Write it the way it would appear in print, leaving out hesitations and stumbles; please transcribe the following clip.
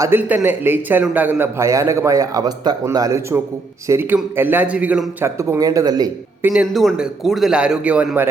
അതിൽ തന്നെ ലയിച്ചാലുണ്ടാകുന്ന ഭയാനകമായ അവസ്ഥ ഒന്ന് ആലോചിച്ച് നോക്കൂ. ശരിക്കും എല്ലാ ജീവികളും ചത്തുപൊങ്ങേണ്ടതല്ലേ? പിന്നെ എന്തുകൊണ്ട് കൂടുതൽ ആരോഗ്യവാന്മാരായി?